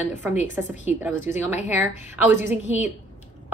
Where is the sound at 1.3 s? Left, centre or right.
Left.